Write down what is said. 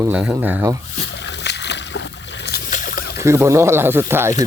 บิ่งหลังข้างหน้าเฮา คือบ่เนาะหลังสุดท้ายพี่